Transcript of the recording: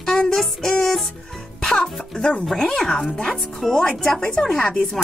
And this is Puff the Ram. That's cool. I definitely don't have these ones.